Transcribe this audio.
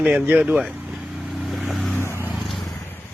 แนนเยอะด้วย